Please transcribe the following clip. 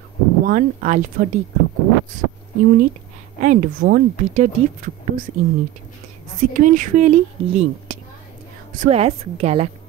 One alpha D glucose unit and one beta D fructose unit sequentially linked so as.